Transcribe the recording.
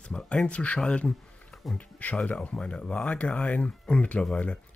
Mal einzuschalten und schalte auch meine Waage ein und mittlerweile